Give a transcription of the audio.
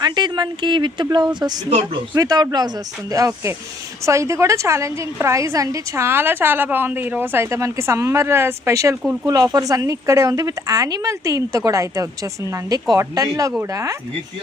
అంటే ఇది మనకి విత్ బ్లౌజ్ వస్తుంది? Without blouse. Without blouse వస్తుంది. ఓకే, సో ఇది కూడా ఛాలెంజింగ్ ప్రైస్ అండి. చాలా చాలా బాగుంది. ఈ రోజు అయితే మనకి summer special cool cool offers అన్ని ఇక్కడే ఉంది. విత్ యానిమల్ థీమ్తో కూడా అయితే వచ్చేసిందండి, కాటన్లో కూడా. ఏ.